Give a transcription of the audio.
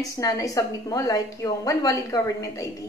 Na na-submit mo, like yung one valid government ID.